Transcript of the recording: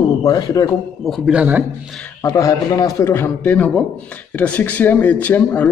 হ'ব পাৰে, সেইটো একো অসুবিধা নাই। মাত্ৰ হাইপটেনাছটো এইটো 10 হ'ব। এতিয়া 6 cm, 8 cm আৰু।